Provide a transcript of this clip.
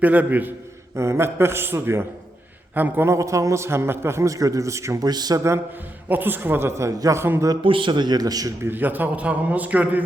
Belə bir mətbəx studiya. Həm qonaq otağımız, həm mətbəximiz gördüyünüz kimi bu hissədən 30 kvadrata yaxındır. Bu hissədə yerləşir bir yataq otağımız. Gördüyünüz